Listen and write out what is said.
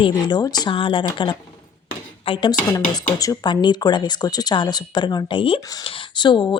గ్రేవీలో చాలా రకాల ఐటమ్స్ మనం వేసుకోవచ్చు. పన్నీర్ కూడా వేసుకోవచ్చు, చాలా సూపర్గా ఉంటాయి. సో.